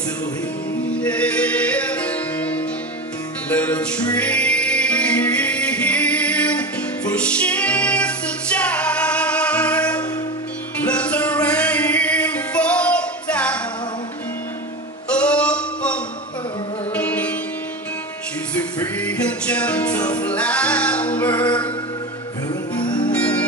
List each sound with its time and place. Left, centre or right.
1.0 s music: centre
15.0 s music: centre
18.9 s music: centre
22.5 s music: centre
23.1 s music: centre